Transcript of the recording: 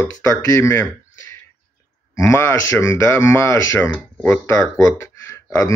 Вот такими машем, да, машем. Вот так вот.